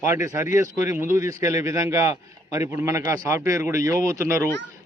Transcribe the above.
వాటిని సరి చేసుకొని ముందుకు తీసుకెళ్లే విధంగా మరి ఇప్పుడు మనకు ఆ సాఫ్ట్వేర్ కూడా ఇవ్వబోతున్నారు.